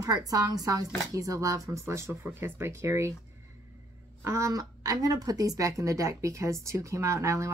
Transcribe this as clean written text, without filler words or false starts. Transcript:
Heartsong, Songs and Keys of Love from Celestial Forecast by Carrie. I'm going to put these back in the deck because two came out and I only